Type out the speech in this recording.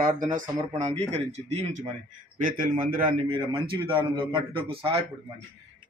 ప్రార్థన సమర్పణ అంగీకరించి దీవించమని, బేతేలు మందిరాన్ని మీరు మంచి విధానంలో కట్టుటకు సహాయపడమని.